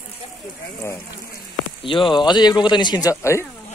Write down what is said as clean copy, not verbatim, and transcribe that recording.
यो अझै एक डोको त निस्किन्छ है।